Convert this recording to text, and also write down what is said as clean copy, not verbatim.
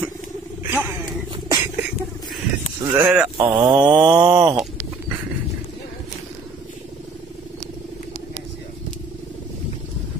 Ồ.